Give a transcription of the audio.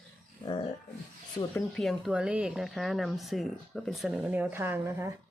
สูตรเป็นเพียงตัวเลขนะคะนำสื่อเพื่อเป็นเสนอแนวทางนะคะ